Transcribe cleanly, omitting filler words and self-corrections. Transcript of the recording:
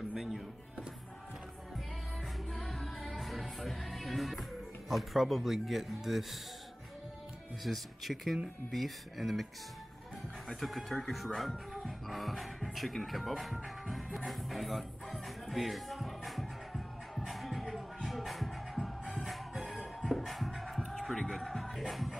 Menu. I'll probably get this. This is chicken, beef, and a mix. I took a Turkish wrap, chicken kebab, and I got beer. It's pretty good.